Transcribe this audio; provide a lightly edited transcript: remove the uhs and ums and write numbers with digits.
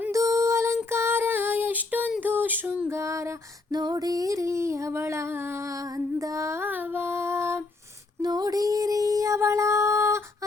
ಒಂದು ಅಲಂಕಾರ, ಎಷ್ಟೊಂದು ಶೃಂಗಾರ, ನೋಡಿರಿ ಅವಳ ಅಂದಾವ, ನೋಡಿರಿ ಅವಳ.